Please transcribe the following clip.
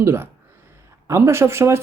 বন্ধুরা, আমরা সবসময়।